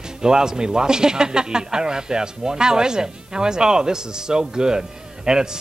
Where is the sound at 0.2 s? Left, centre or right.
Right.